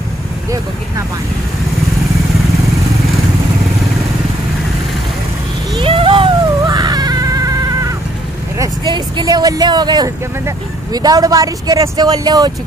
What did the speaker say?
देखो कितना पानी। रास्ते इसके लिए वल्ले हो गए उसके, मतलब विदाउट बारिश के रास्ते वल्ले हो चुके।